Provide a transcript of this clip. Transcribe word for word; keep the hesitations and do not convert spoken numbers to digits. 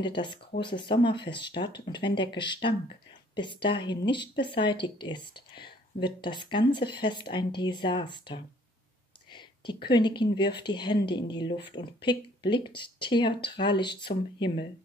Das große Sommerfest statt und wenn der Gestank bis dahin nicht beseitigt ist, wird das ganze Fest ein Desaster. Die Königin wirft die Hände in die Luft und blickt theatralisch zum Himmel.